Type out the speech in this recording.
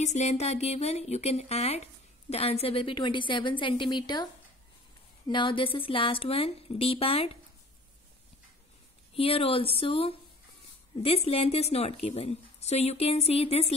These length are given, you can add. The answer will be 27 centimeter. Now this is last one, D part. Here also this length is not given. So you can see this